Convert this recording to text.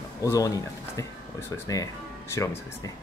お雑煮になってますね。美味しそうですね。白味噌ですね。